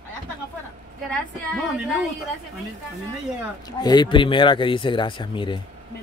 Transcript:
Allá están afuera. Gracias, No, a mí me gusta. Gracias, A mí me llega. Ey, primera que dice gracias, mire.